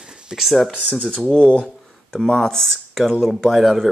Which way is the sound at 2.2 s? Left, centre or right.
Centre.